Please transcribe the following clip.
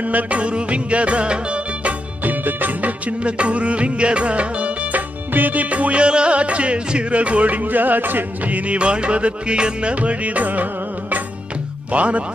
வண்ண குருவிங்கதான், இந்த சின்ன சின்ன குருவிங்கதான். விதி புயலாச்சே, சிறகொடிஞ்சாச்சே, இனி வாழ்வதற்கு என்ன வழிதான்? வானத்து.